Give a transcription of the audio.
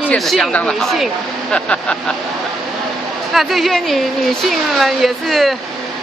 女性，女性。那这些女性们也是。